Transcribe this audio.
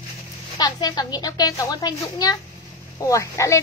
Càng xem càng nghiện, ok, cảm ơn Thanh Dũng nhá. Ủa, đã lên.